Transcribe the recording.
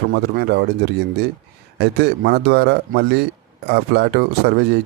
మాత్రమే రావడం జరిగింది. అయితే మన ద్వారా మళ్ళీ ఆ ఫ్లాట్ సర్వే.